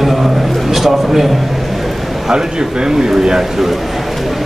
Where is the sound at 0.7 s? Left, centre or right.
Centre.